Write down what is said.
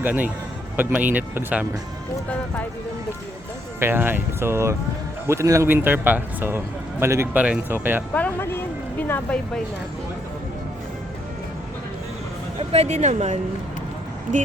Ano eh, pag mainit, pag summer. Punta na tayo dito ng Dugyota. Kaya nga eh. So, buti na lang winter pa. So, malamig pa rin. So, kaya Parang mali yung binabaybay natin. Or pwede naman.